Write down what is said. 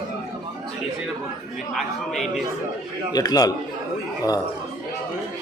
Maximum 8 days. 8 நாள். ஆ.